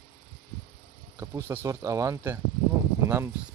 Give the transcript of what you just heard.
Капуста сорт Аванте, ну, нам.